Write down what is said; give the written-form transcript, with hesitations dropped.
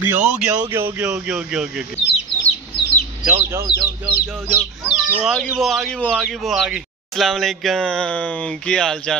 हो गया हो गया हो गया हो गया हो गया हो गया। जाओ जाओ जाओ जाओ जाओ जाओ, वो आ गई वो आ गई वो आ गई वो आ गई। अस्सलाम वालेकुम, की हाल चाल?